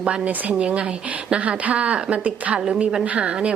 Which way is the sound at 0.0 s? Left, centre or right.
Centre.